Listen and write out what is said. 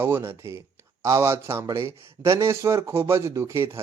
નથી. આ વાત સાંભળી ધનેશ્વર ખૂબ જ દુઃખી થયો.